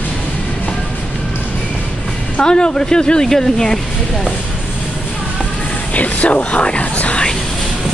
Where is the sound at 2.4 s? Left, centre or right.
Left.